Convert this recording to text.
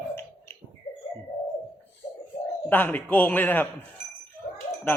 ดังนี่โกงเลยนะครับ ดัง